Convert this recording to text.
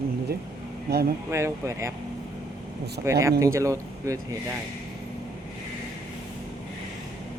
ดูดิได้ไหม ไม่ต้องเปิดแอป สัก เปิดแอป หนึ่ง ถึงจะ rotate ได้